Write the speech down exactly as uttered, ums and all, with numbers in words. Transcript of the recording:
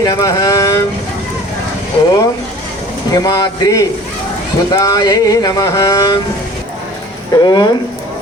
నమః. ఓం హిమాద్రి సుతాయై నమః. ఓం.